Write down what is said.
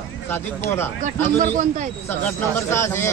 सादिक बोरा. गट नंबर कोणता आहे तो? गट नंबर 6.